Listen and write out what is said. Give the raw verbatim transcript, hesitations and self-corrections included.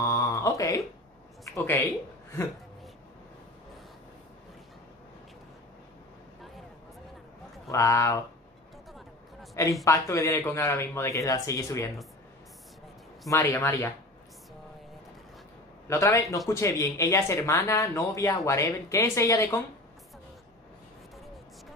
Ok. Ok. Wow. El impacto que tiene Kon ahora mismo de que la sigue subiendo. María, María. La otra vez no escuché bien. Ella es hermana, novia, whatever. ¿Qué es ella de Kon?